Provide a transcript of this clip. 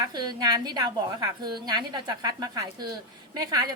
คืองานที่ดาวบอกอะค่ะ คืองานที่เราจะคัดมาขายคือแม่ค้าจะ